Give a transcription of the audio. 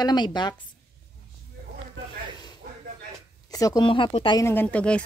Pala may box. So, kumuha po tayo ng ganito, guys.